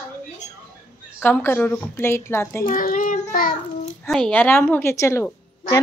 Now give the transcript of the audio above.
कम करो, रुको, प्लेट लाते हैं। हाँ, आराम हो गया, चलो।